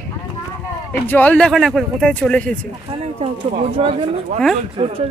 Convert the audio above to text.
এই জল দেখো না কোথায় চলে এসেছে। হ্যাঁ।